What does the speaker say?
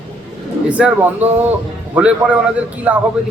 SIR বন্ধ হলে পরে ওনাদের কি লাভ হবে?